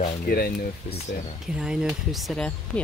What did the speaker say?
Királynő fűszere. Királynő fűszere. Mi?